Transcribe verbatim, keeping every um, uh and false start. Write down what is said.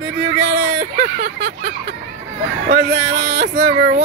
Did you get it? Was that awesome or what?